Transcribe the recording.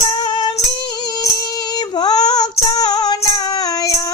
સ્વામી ભક્તોના.